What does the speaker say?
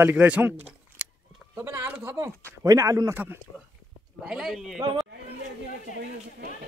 लेख्दैछौँ। तपाईँलाई आलु थपौँ? होइन, आलु नथपौँ। भाइलाई।